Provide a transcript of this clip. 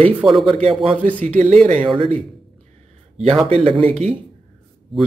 यही फॉलो करके आप वहाँ पे सीटें ले रहे हैं ऑलरेडी। यहाँ पे लगने की।